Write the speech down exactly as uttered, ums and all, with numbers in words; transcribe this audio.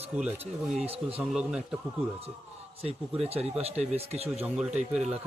School আছে এবং এই স্কুল সংলগ্ন একটা পুকুর আছে। সেই পুকুরের চারিপাশটায় বেশ কিছু জঙ্গল টাইপের এলাকা।